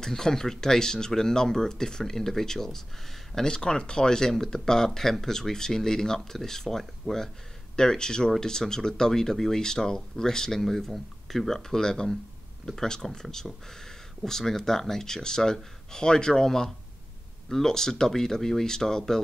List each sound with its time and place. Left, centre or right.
0.0 s speech: centre